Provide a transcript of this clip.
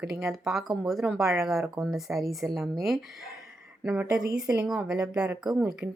நீங்கள் அது பார்க்கும்போது ரொம்ப அழகாக இருக்கும். இந்த சாரீஸ் எல்லாமே நம்மகிட்ட ரீசெல்லிங்கும் அவைலபிளாக இருக்குது. உங்களுக்கு.